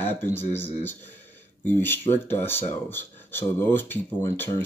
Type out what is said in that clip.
Happens is we restrict ourselves. So those people in turn